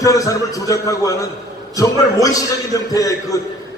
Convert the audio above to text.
하는 사람을 조작하고 하는 정말 원시적인 형태의 그